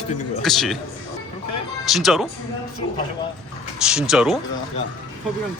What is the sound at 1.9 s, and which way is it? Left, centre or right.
Speech, centre.